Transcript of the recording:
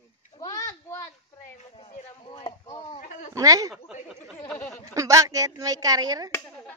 Wag, wag, pre. Masisira ang buhay ko. Ne? Bakit? May career?